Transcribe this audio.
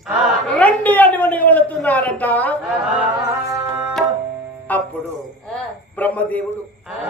రండి అని వెళుతున్నారట. అప్పుడు బ్రహ్మదేవుడు.